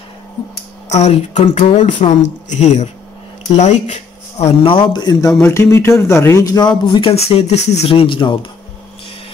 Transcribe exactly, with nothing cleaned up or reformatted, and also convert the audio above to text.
are controlled from here. Like a knob in the multimeter, the range knob, we can say this is range knob.